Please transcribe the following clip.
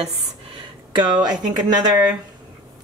Go, I think, another